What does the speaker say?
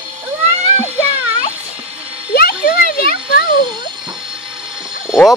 Лазать! Я Человек-паук. Оп.